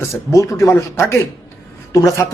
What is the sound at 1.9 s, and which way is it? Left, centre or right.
Speech, left.